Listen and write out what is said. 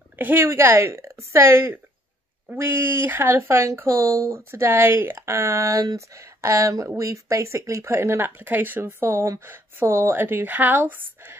Here we go. So we had a phone call today and we've basically put in an application form for a new house.